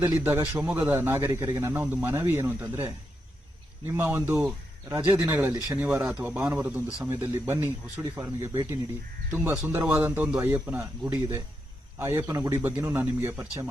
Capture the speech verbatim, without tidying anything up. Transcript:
ಇದ್ದಾಗ ಶಿವಮೊಗ್ಗದ ನಾಗರಿಕರಿಗೆ ನನ್ನ ಒಂದು ಮನವಿ ಏನು ಅಂತಂದ್ರೆ, ನಿಮ್ಮ ಒಂದು ರಜೆ ದಿನಗಳಲ್ಲಿ ಶನಿವಾರ ಅಥವಾ ಭಾನುವಾರದ ಒಂದು ಸಮಯದಲ್ಲಿ ಬನ್ನಿ, ಹೊಸೂಡಿ ಫಾರ್ಮಿಗೆ ಭೇಟಿ ನೀಡಿ. ತುಂಬಾ ಸುಂದರವಾದಂತಹ ಒಂದು ಅಯ್ಯಪ್ಪನ ಗುಡಿ ಇದೆ. ಆ ಅಯ್ಯಪ್ಪನ ಗುಡಿ ಬಗ್ಗೆನೂ ನಾನು ನಿಮಗೆ ಪರಿಚಯ.